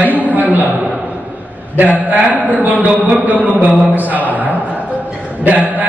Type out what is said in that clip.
Yughfaru lahu. Datang berbondong-bondong membawa kesalahan, datang.